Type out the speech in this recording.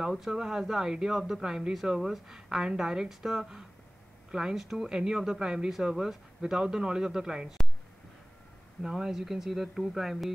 Route server has the idea of the primary servers and directs the clients to any of the primary servers without the knowledge of the clients. Now as you can see, the two primary